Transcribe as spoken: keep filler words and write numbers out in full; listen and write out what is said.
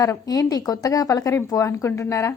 ఏంటి కొత్తగా పలకరింపు అనుకుంటున్నారా?